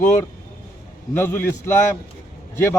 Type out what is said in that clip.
Nazrul Islam যে।